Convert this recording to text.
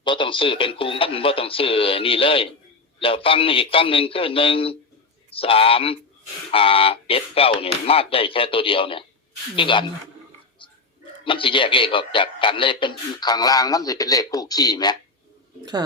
บ่ต้องซื้อเป็นคู่กัน บ่ต้องซื้อนี่เลย แล้วฝั่งอีกฝั่งหนึ่งคือ 13579 นี่ มาได้แค่ตัวเดียวเนี่ย คือกัน มันสิแยกเลขออกจากกันเลย เป็นข้างล่างมันสิเป็นเลขคู่คี่แหม ค่ะ